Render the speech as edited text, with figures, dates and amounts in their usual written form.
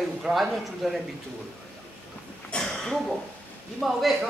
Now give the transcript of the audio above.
U hladnjaču da ne bi trulo. Drugo, ima ove.